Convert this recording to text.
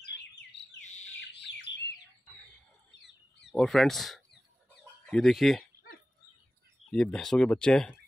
और फ्रेंड्स ये देखिए, ये भैंसों के बच्चे हैं।